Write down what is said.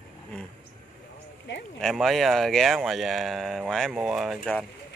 Ừ. Em mới ghé ngoài em mua cho anh.